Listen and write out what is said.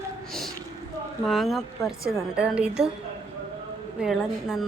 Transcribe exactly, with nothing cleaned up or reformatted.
മാങ്ങ പറിച്ചതാണ് കേട്ടോ. അതുകൊണ്ട് ഇത് വിള.